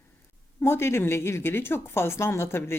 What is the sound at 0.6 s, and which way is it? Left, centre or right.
Speech, left.